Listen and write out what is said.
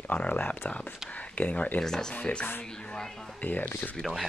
On our laptops, getting our internet fixed. You get your Wi-Fi. Yeah, because we don't have.